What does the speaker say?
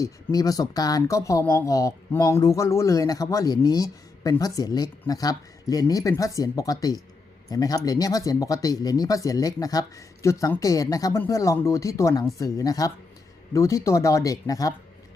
มีประสบการณ์ก็พอมองออก มองดูก็รู้เลยนะครับ ว่าเหรียญนี้เป็นพระเศียรเล็กนะครับ เหรียญนี้เป็นพระเศียรปกติ เห็นไหมครับ เหรียญนี้พระเศียรปกติ เหรียญนี้พระเศียรเล็กนะครับ จุดสังเกตนะครับ เพื่อนๆลองดูที่ตัวหนังสือนะครับ ดูที่ตัวดอเด็กนะครับ